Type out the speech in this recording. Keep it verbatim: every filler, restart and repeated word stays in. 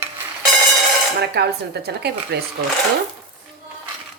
మనకు కావాల్సినంత శనక్కాయ పప్పు వేసుకోవచ్చు.